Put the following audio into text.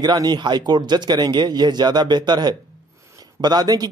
निगरानी हाईकोर्ट जज करेंगे, यह ज्यादा बेहतर है। बता दें कि।